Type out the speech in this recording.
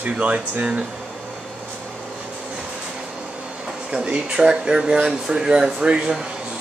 Two lights in it. It's got the E-track there behind the refrigerator and freezer.